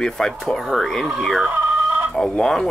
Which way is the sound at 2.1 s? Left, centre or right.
Centre.